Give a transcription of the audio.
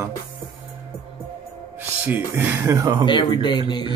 Shit. Every day, nigga.